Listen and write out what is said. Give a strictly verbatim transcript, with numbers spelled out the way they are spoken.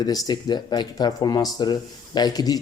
Destekle belki performansları, belki değil.